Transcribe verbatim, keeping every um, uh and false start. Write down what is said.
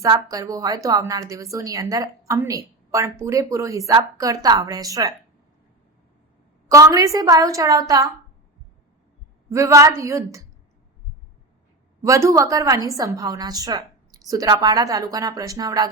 હિસાબ કરવો હોય તો આવનાર દિવસોની અંદર અમને પણ પૂરેપૂરો હિસાબ કરતા આવડે છે. કોંગ્રેસે બાયો ચડાવતા વિવાદ યુદ્ધ વધુ વકરવાની સંભાવના છે. સુત્રાપાડા તાલુકાના પ્રશ્નાવડા.